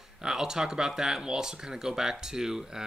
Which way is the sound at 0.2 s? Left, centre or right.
Centre.